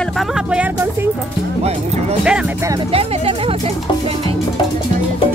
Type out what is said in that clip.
Vamos a apoyar con 5. Bueno, muchas gracias. Espérame, espérame, teme, José. Teme.